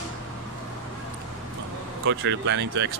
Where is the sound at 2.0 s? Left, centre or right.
Right.